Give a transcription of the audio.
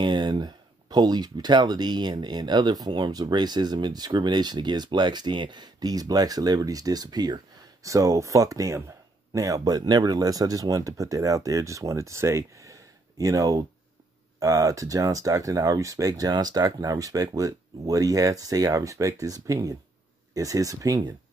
And police brutality and other forms of racism and discrimination against blacks, then these black celebrities disappear. So fuck them. Now, but nevertheless, I just wanted to put that out there. Just wanted to say, you know, to John Stockton, I respect John Stockton. I respect what he has to say. I respect his opinion. It's his opinion.